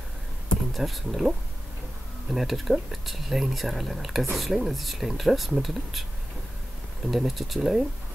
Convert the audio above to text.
Enter ስንለው ምን ያደርጋል? እቺ line ይሰራልናል። ከዚች line እዚች line ድረስ ምንድነች እቺ line?